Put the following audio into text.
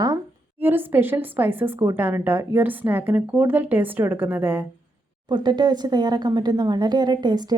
ഈ ഒരു special spices കൂട്ടാണ് കേട്ടോ ഈ ഒരു സ്നാക്കിന് കൂടുതൽ ടേസ്റ്റ് കൊടുക്കുന്നത്. പൊട്ടറ്റോ വെച്ച് തയ്യാറാക്കാൻ പറ്റുന്ന വളരെയേറെ ടേസ്റ്റി.